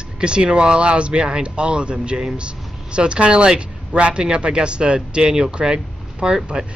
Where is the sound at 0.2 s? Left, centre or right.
Centre.